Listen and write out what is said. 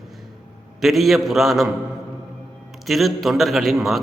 பெரிய புராணம் திருத்தொண்டர்களின்.